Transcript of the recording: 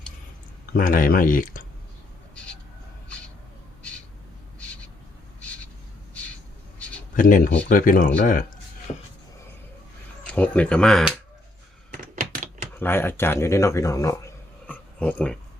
มาไหนมาอีก เพิ่นเน้น6เลยพี่น้องเด้อ6นี่ก็มา หลายอาจารย์อยู่ในเนาะพี่น้องเนาะ6นี่